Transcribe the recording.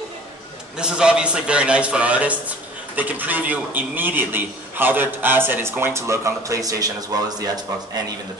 This is obviously very nice for artists. They can preview immediately how their asset is going to look on the PlayStation as well as the Xbox and even the